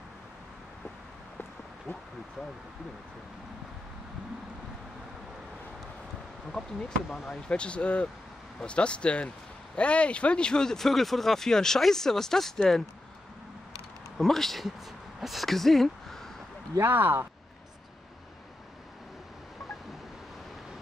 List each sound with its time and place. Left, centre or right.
6.6 s speech: centre
7.2 s speech: centre
14.1 s speech: centre
16.8 s speech: right